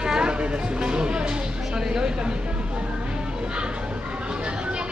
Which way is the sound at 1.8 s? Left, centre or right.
Centre.